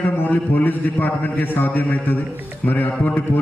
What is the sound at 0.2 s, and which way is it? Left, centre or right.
A man's voice, left.